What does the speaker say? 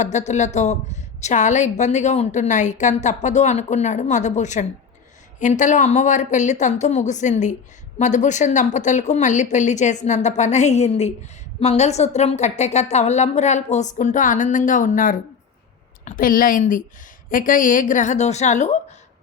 పద్ధతులతో చాలా ఇబ్బందిగా ఉంటున్నాయి. కానీ తప్పదు అనుకున్నాడు మధుభూషణ్. ఇంతలో అమ్మవారి పెళ్లి తంతు ముగిసింది. మధుభూషణ్ దంపతులకు మళ్ళీ పెళ్లి చేసినంత పని అయ్యింది. మంగళసూత్రం కట్టాక తలంబ్రాలు పోసుకుంటూ ఆనందంగా ఉన్నారు. పెళ్ళయింది. ఇక ఏ గ్రహ దోషాలు.